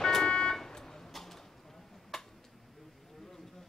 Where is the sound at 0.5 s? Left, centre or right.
Centre.